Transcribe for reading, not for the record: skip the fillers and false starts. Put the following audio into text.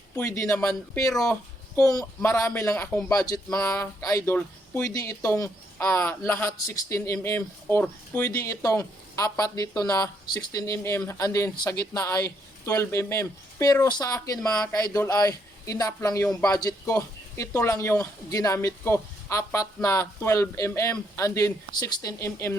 Pwede naman. Pero kung marami lang akong budget, mga ka-idol, pwede itong lahat 16 mm or pwede itong apat dito na 16 mm and then sa gitna ay 12 mm. Pero sa akin, mga ka-idol, ay enough lang yung budget ko. Ito lang yung ginamit ko. Apat na 12 mm and then 16 mm.